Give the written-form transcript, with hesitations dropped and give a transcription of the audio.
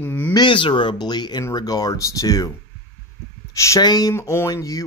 Miserably in regards to. Shame on you.